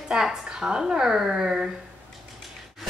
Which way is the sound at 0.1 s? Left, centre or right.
Centre.